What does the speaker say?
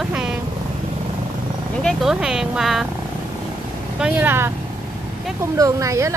Hàng, những cái cửa hàng mà coi như là cái cung đường này.